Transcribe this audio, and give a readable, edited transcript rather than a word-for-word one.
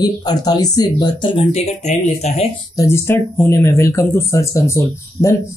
ये 48 से 72 घंटे का टाइम लेता है रजिस्टर्ड होने में। Welcome to search console, done.